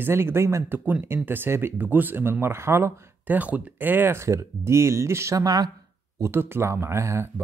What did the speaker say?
لذلك دايما تكون انت سابق بجزء من المرحلة، تاخد آخر ديل للشمعة وتطلع معاها.